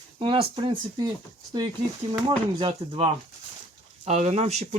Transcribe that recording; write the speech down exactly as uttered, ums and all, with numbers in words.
У нас, в принципі, з тої клітки ми можемо взяти два, але нам ще.